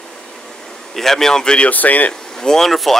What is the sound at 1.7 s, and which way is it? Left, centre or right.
Speech, left.